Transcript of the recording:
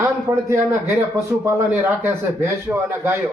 નાનપણથી એના ઘરે પશુપાલન એ રાખે છે, ભેંસો અને ગાયો.